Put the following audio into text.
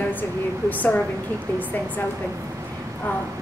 Those of you who serve and keep these things open.